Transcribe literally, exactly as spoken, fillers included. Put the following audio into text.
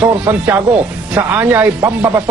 Santiago sa anya ay pambabastos.